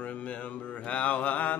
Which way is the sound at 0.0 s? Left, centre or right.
Left.